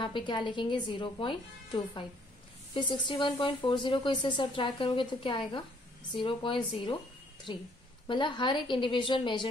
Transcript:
यहाँ पे क्या लिखेंगे 0.25। फिर 61.40 को इससे सब्ट्रैक्ट करोगे तो क्या आएगा 0.03। मतलब हर एक इंडिविजुअल मेजरमेंट।